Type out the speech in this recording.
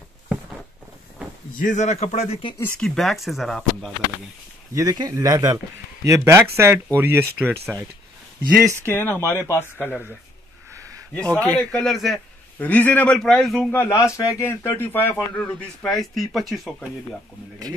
ये जरा कपड़ा देखें, इसकी बैक से जरा आप अंदाजा लगाएं। ये देखें लेदर, ये बैक साइड और ये स्ट्रेट साइड। ये इसके है ना हमारे पास कलर्स है, ये सारे कलर्स है। रीजनेबल प्राइस दूंगा, लास्ट रह गए 3500 रुपीज प्राइस थी, 2500 का ये भी आपको मिलेगा।